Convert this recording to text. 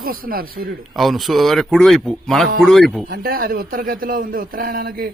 వస్తున్నారు సూర్యుడు. అవును, కుడివైపు, మనకు కుడివైపు. అంటే అది ఉత్తర గతిలో ఉంది, ఉత్తరాయణానికి.